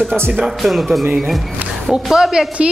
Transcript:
Você está se hidratando também, né? O pub aqui.